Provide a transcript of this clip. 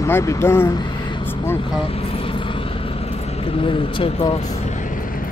Might be done. It's one cop getting ready to take off.